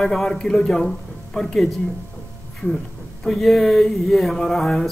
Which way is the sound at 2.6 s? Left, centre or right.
Left.